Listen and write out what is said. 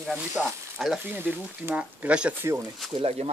Anni fa, alla fine dell'ultima glaciazione, quella chiamata